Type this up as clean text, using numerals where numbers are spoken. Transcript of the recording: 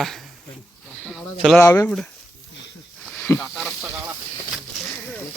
चला, जाऊया पुढे.